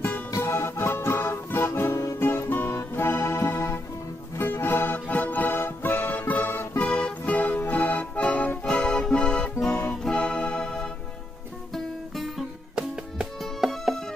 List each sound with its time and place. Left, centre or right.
0.4 s music: left
2.1 s guitar: left
2.9 s music: left
6.8 s music: centre
9.0 s accordion: centre
10.0 s music: centre
11.7 s music: centre